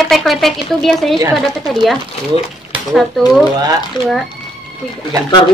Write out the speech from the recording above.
Lepek-lepek itu biasanya suka dapat hadiah. 1, 2, 2, 3. Bentar.